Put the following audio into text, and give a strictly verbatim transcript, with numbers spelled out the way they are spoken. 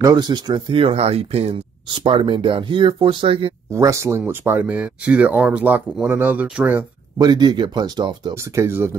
Notice his strength here on how he pins Spider-Man down here for a second, wrestling with Spider-Man. See their arms locked with one another. Strength. But he did get punched off though. It's the cages of the